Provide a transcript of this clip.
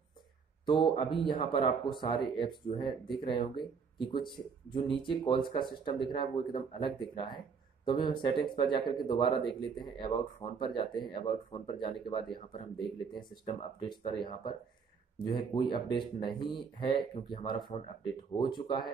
तो अभी यहाँ पर आपको सारे ऐप्स जो है दिख रहे होंगे कि कुछ जो नीचे कॉल्स का सिस्टम दिख रहा है वो एकदम अलग दिख रहा है। तो अभी हम सेटिंग्स पर जाकर के दोबारा देख लेते हैं, अबाउट फ़ोन पर जाते हैं। अबाउट फ़ोन पर जाने के बाद यहाँ पर हम देख लेते हैं सिस्टम अपडेट्स पर, यहाँ पर जो है कोई अपडेट नहीं है क्योंकि हमारा फ़ोन अपडेट हो चुका है।